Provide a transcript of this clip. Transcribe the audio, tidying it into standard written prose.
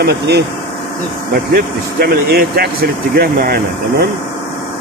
ما إيه؟ ما تلفش، تعمل إيه؟ تعكس الاتجاه معانا، تمام؟